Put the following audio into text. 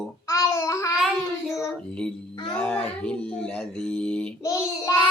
আলহামদু লিল্লাহিল্লাযী।